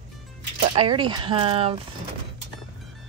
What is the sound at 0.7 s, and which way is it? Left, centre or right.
Speech, centre.